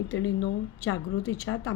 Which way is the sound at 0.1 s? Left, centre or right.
Left.